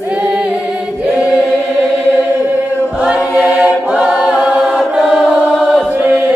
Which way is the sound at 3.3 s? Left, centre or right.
Centre.